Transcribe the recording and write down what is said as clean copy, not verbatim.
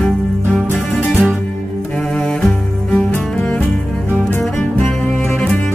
(no speech)